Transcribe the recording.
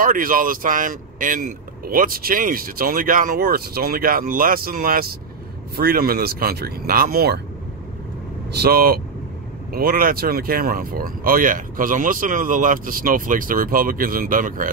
Parties all this time, and what's changed? It's only gotten worse. It's only gotten less and less freedom in this country, not more. So what did I turn the camera on for? Oh yeah, because I'm listening to the leftist snowflakes, the Republicans and Democrats.